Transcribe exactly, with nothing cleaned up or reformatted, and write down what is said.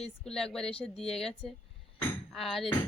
স্কুলে একবার এসে দিয়ে গেছে। আর।